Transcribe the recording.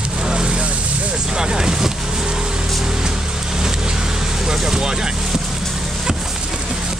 400啥？这个叫偌啥？